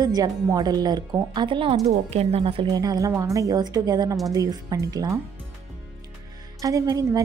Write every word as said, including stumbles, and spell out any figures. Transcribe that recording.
Jug மாடலில் இருக்கும். அதெல்லாம் வந்து ஓகேன்னு தான் நான் சொல்லுவேன். ஏன்னா அதெல்லாம் வாங்கினா இயர்ஸ் டுகெதர் நம்ம வந்து யூஸ் பண்ணிக்கலாம். அதே மாதிரி இந்த மாதிரி.